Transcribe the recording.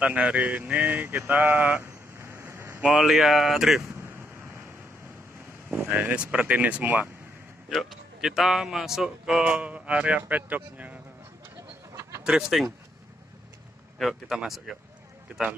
Hari ini kita mau lihat drift. Nah, ini seperti ini semua. Yuk, kita masuk ke area paddocknya drifting. Yuk, kita masuk yuk. Kita lihat.